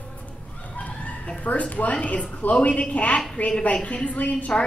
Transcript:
The first one is Chloe the Cat, created by Kinsley and Char.